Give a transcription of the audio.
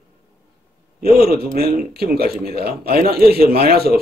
0으로 두면 기본값입니다. 여기서 마이너스가.